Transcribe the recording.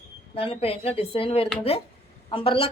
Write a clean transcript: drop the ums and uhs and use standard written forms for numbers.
ഇതാണ് പാൻറ്റിലെ ഡിസൈൻ വരുന്നത്. അംബ്രല്ല.